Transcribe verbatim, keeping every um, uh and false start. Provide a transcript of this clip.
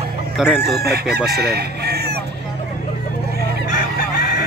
Ito rin, two five kay Boss Rem.